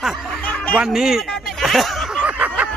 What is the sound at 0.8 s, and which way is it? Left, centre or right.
Speech, centre.